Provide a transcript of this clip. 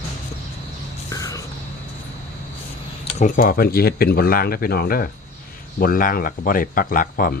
ของพ่อเพิ่นสิเฮ็ดเป็นบนล่างเด้อพี่น้องเด้อ บนล่างหลักก็บ่ได้ปักหลักพร้อม